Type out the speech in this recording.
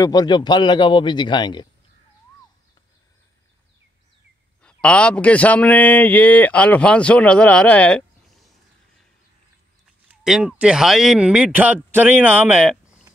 ऊपर जो फल लगा वो भी दिखाएंगे। आपके सामने ये अल्फांसो नज़र आ रहा है, इंतहाई मीठा तरीन आम है।